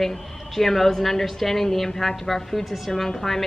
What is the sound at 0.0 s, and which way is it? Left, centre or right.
A woman's voice, centre.